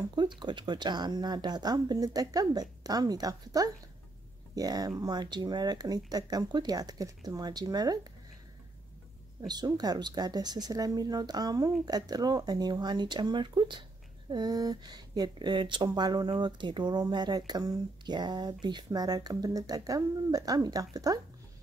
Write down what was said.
ቆጭቆጫ እና ዳጣም ብንጠቀም በጣም ይጣፍጣል። የማጂ መረቅ ነው የተጠቀምኩት፣ የአትክልት ማጂ መረቅ። እሱም ከሩዝ ጋር ደስ ስለሚል ነው ጣዕሙ። ቀጥሎ እኔ ውሃን የጨመርኩት። ጾም ባልሆነ ወቅት የዶሮ መረቅም የ beef መረቅም ብንጠቀም በጣም ይጣፍጣል።